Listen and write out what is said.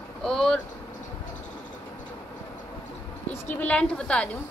और इसकी भी लेंथ बता दूं।